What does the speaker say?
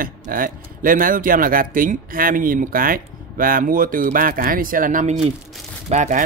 Đấy, lên mã giúp cho em là gạt kính 20.000 một cái, và mua từ 3 cái thì sẽ là 50.000. 3 cái.